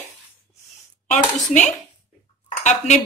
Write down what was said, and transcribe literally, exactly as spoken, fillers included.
और उसमें अपने।